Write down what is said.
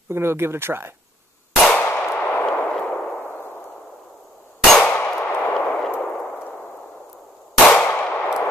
We're going to go give it a try.